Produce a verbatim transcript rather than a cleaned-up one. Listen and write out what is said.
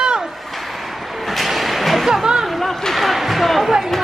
Come on, lâchez pas tout ça.